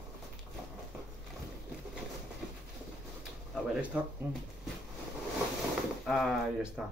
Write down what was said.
A ver esta. Ahí está.